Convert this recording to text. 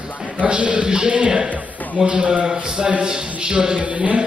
Также это движение можно вставить еще один элемент.